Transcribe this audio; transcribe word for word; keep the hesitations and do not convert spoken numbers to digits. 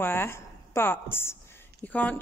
But you can't.